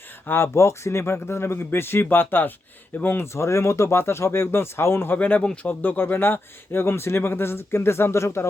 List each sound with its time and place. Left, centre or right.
0.3 s a man's voice: left
3.3 s a man's voice: left